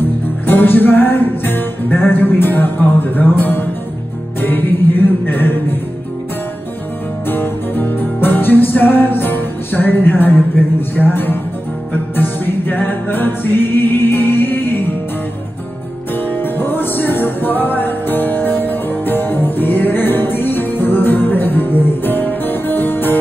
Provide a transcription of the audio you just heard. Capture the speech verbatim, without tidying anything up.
Close your eyes, imagine we are all alone. Baby, you and me. Watching stars shining high up in the sky, but this reality. Oceans apart, getting deeper every day.